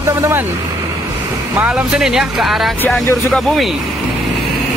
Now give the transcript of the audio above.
Teman-teman. Malam Senin ya, ke arah Cianjur Sukabumi.